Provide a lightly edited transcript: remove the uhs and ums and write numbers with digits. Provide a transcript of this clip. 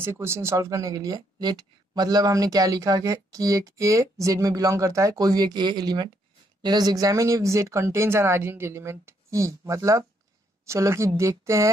ऐसे question solve करने के लिए लेट मतलब हमने क्या लिखा कि एक ए जेड में बिलोंग करता है, कोई भी एक A element. Let us examine if Z contains an identity element E, मतलब चलो कि देखते हैं।